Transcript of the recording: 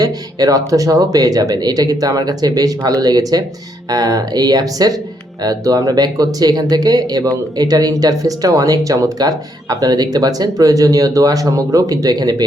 এর অর্থ সহ পেয়ে যাবেন। এটা কিন্তু আমার কাছে বেশ ভালো লেগেছে এই অ্যাপসের। তো আমরা ব্যাক করছি এখান থেকে এবং এটার ইন্টারফেসটাও অনেক চমৎকার, আপনারা দেখতে পাচ্ছেন প্রয়োজনীয় দোয়া সমগ্র কিন্তু এখানে পেয়ে।